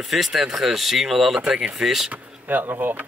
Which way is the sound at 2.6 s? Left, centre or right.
Right.